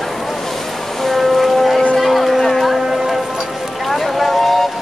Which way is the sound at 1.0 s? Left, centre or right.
Centre.